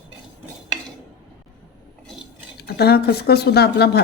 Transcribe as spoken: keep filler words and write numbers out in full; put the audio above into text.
आता हा खसखससुद्धा आपला भा.